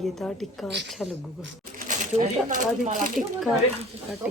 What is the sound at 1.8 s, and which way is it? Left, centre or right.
Speech, right.